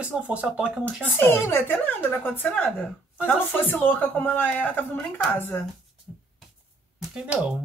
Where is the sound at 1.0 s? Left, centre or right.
Left.